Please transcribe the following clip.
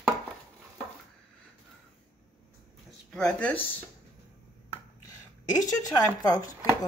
Spread this. Easter time, folks, people